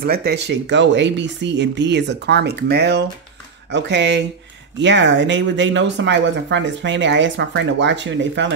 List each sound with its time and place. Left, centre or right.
0.0 s speech: right